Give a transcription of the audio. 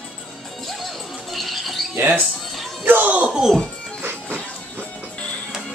Yes. No!